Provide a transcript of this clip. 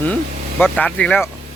บ่ตัดอีกแล้ว